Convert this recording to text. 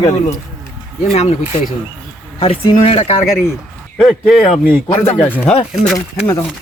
এ আমি আপনি কইতে আইছুন। আরে চিনুন এটা কার গাড়ি? এ কে আপনি, কোন থেকে আছেন? হ্যাঁ। হেমে যাও, হেমে যাও।